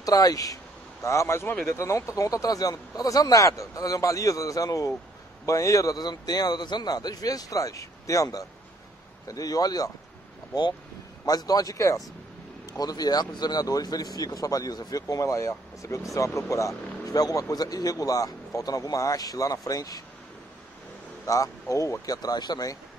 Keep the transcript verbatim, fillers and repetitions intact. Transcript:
Traz, tá? Mais uma vez, Detran não, não tá trazendo, tá trazendo nada, tá trazendo baliza, tá trazendo banheiro, tá trazendo tenda, tá trazendo nada. Às vezes traz tenda, entendeu? E olha lá, tá bom? Mas então a dica é essa. Quando vier com os examinadores, verifica a sua baliza, vê como ela é, pra saber o que você vai procurar. Se tiver alguma coisa irregular, faltando alguma haste lá na frente, tá? Ou aqui atrás também.